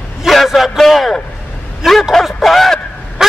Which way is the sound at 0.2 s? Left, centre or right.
Centre.